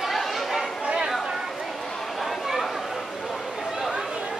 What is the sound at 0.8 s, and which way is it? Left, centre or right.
Chatter, right.